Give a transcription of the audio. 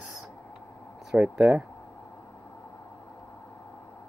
It's right there.